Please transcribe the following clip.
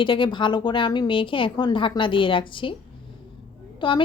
এটাকে ভালো করে আমি মেখে এখন ঢাকনা দিয়ে রাখছি। তো আমি